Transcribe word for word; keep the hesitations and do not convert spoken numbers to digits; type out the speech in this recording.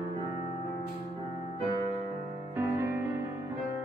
(no speech)